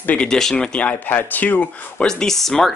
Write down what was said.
Big addition with the iPad 2 was the Smart.